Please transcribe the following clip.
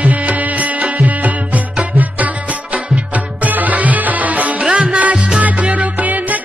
ګرانه اشنا چې روکې نه.